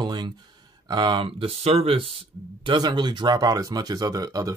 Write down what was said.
The service doesn't really drop out as much as other